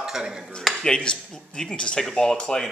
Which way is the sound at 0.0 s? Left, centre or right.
Centre.